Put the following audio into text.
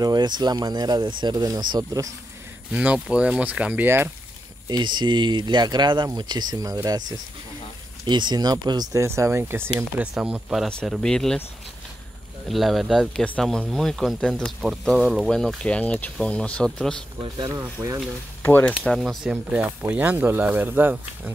Es la manera de ser de nosotros. No podemos cambiar. Y si le agrada, muchísimas gracias. Y si no, pues ustedes saben que siempre estamos para servirles. La verdad que estamos muy contentos por todo lo bueno que han hecho con nosotros. Por estarnos apoyando. Por estarnos siempre apoyando, la verdad.